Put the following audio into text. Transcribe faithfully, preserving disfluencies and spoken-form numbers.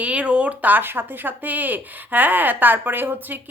Road, তার সাথে সাথে হ্যাঁ, তারপরে হচ্ছে কি।